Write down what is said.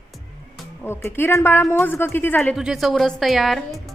Okay किरण बाळा, मोज ग, किती झाले तुझे चौरस तयार?